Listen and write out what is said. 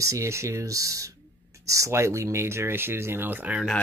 Issues, slightly major issues, you know, with Ironhide.